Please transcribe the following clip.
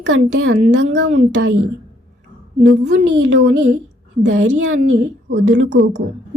కంటే అందంగా ఉంటాయి. నువ్వు నీలోని ధైర్యాన్ని వదులుకోకు.